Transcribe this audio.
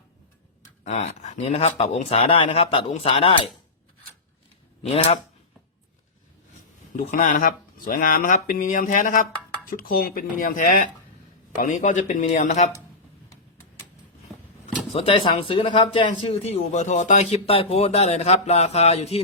นี่นะครับ ปรับองศาได้นะครับ ตัดองศาได้ นี่นะครับ ดูข้างหน้านะครับ สวยงามนะครับ เป็นมีเนียมแท้นะครับ ชุดโครงเป็นมีเนียมแท้ ฝั่งนี้ก็จะเป็นมีเนียมนะครับ สนใจสั่งซื้อนะครับ แจ้งชื่อที่อยู่เบอร์โทรใต้คลิปใต้โพสต์ได้เลยนะครับ ราคาอยู่ที่